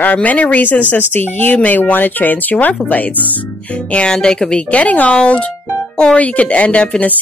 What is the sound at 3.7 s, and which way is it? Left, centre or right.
Speech, left.